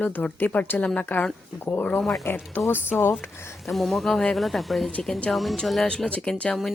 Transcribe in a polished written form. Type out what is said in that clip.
ধরতেই পারছিলাম না, কারণ গরম আর এত সফট। তা মোমো খাওয়া হয়ে গেলো। তারপরে চিকেন চাউমিন চলে আসলো। Chicken chowmein.